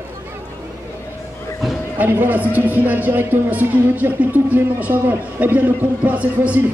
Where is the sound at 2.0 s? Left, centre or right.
Right.